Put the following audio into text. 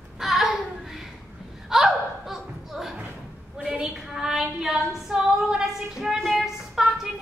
Oh! Would any kind young soul want to secure their spot in